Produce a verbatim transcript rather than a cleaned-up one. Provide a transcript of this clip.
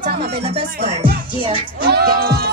Time I've been the best though. Yeah.